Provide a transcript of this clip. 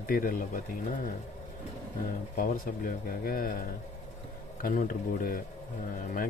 மெட்டீரியலில் பார்த்தீங்கன்னா power சப்ளைக்காக converter board.